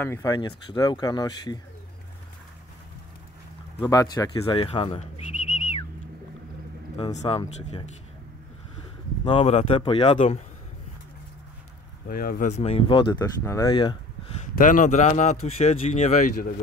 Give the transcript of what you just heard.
Fajnie skrzydełka nosi. Zobaczcie, jakie zajechane. Ten samczyk jaki. Dobra, te pojadą. To ja wezmę im wody też naleję. Ten od rana tu siedzi i nie wejdzie do.